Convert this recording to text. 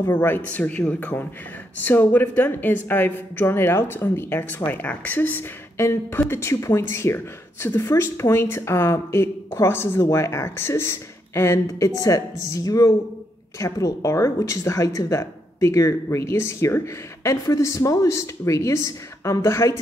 Of a right circular cone. So what I've done is I've drawn it out on the XY axis and put the 2 points here. So the first point, it crosses the y-axis and it's at 0 capital R, which is the height of that bigger radius here. And for the smallest radius, the height